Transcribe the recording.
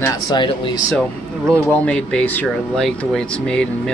That side at least. So really well made base here. I like the way it's made and